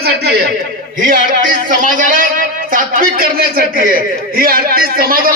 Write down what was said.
आहे, ही आरती समाजाला सात्विक करण्यासाठी आहे, ही आरती समाजाला.